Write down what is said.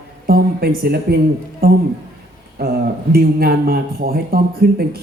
ต้อมเป็นศิลปินต้อม ดีลงานมาขอให้ต้อมขึ้นเป็น